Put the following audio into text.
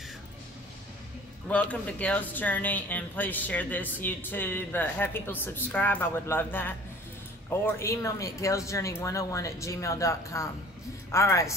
Welcome to Gail's Journey, and please share this YouTube. Have people subscribe. I would love that. Or email me at gailsjourney101@gmail.com. All right,